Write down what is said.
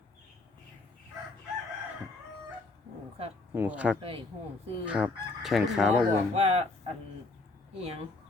หูคัก หูคัก ได้หูซื้อ ครับ แข้งขาบ่บวม บอกว่าอันอิหยัง